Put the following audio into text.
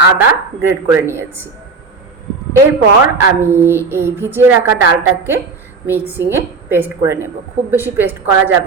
আদা গ্রেট করে নিয়েছি। এরপর আমি এই ভিজিয়ে রাখা ডালটাকে মিক্সিংয়ে পেস্ট করে নেব। খুব বেশি পেস্ট করা যাবে।